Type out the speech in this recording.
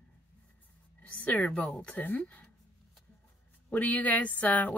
Sir Boltyn. What do you guys,